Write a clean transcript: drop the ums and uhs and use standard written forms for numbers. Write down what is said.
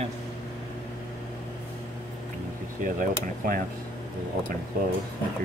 And you can see as I open and clamps, it will open and close. That's your